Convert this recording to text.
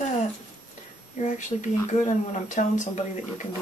You're actually being good on when I'm telling somebody that you can be.